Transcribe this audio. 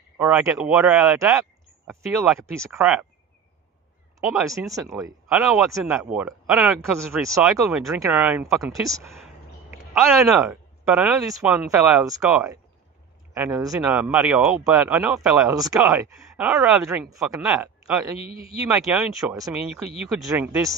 or I get the water out of the tap, I feel like a piece of crap. Almost instantly. I don't know what's in that water. I don't know because it's recycled and we're drinking our own fucking piss. I don't know. But I know this one fell out of the sky. And it was in a muddy hole, but I know it fell out of the sky. And I'd rather drink fucking that. You make your own choice. I mean, you could drink this.